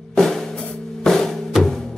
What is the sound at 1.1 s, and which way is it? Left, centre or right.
Music, centre.